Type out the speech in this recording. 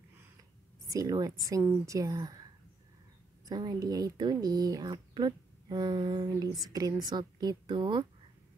Siluet senja. Sama dia itu di upload, di screenshot gitu.